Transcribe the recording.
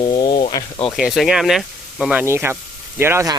อ่ะโอเค สวยงามนะ ประมาณนี้ครับ เดี๋ยวเราถาม